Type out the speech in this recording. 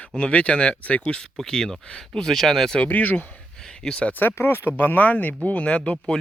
Воно витягне цей кущ спокійно. Тут, звичайно, я це обріжу і все. Це просто банальний був недополів.